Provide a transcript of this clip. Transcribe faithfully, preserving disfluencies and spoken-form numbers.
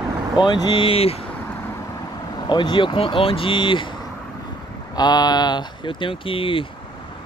Onde onde eu onde ah, eu tenho que.